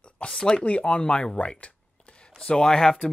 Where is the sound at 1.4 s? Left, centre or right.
Left.